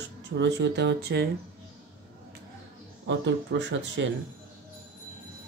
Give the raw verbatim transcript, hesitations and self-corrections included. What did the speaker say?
রচয়িতা হচ্ছে অতুল প্রসাদ সেন।